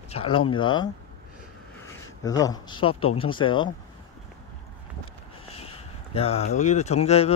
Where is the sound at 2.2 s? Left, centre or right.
Centre.